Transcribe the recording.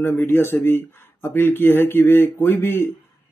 Media से भी appeal की है कि वे कोई भी।